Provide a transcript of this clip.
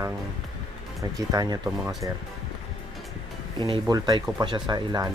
Makita nyo to mga sir. Enable tie ko pa siya sa ilalim.